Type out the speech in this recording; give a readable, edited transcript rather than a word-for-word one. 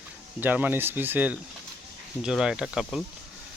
German স্পিসের জোড়া এটা, কাপল।